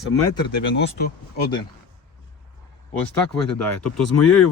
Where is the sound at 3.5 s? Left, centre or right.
Left.